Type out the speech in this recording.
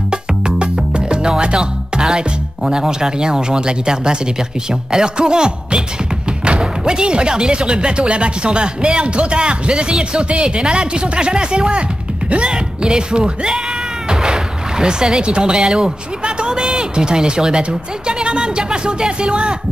Non, attends, arrête. On n'arrangera rien en jouant de la guitare basse et des percussions. Alors courons! Vite! Où est-il? Regarde, il est sur le bateau là-bas qui s'en va. Merde, trop tard! Je vais essayer de sauter. T'es malade, tu sauteras jamais assez loin. Il est fou. Je savais qu'il tomberait à l'eau. Je suis pas tombé! Putain, il est sur le bateau. C'est le caméraman qui a pas sauté assez loin.